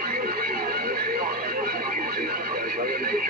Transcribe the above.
Mother Nature.